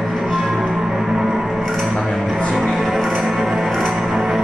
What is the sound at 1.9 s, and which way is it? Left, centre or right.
Music, centre.